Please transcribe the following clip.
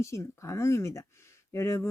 감흥입니다. 여러분.